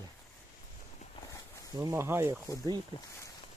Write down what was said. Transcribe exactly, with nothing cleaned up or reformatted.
Вимагає ходити.